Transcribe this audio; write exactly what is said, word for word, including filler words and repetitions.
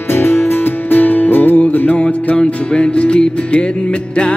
Oh, the North Country winters keep getting me down.